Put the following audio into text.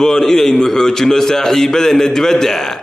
Inaynu xoojinno saaxiibadeenna dibadda.